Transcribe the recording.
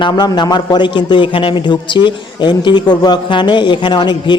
নামলাম, নামার পরে কিন্তু এখানে আমি ঢুকছি, এন্ট্রি করবো এখানে। এখানে অনেক ভিড়।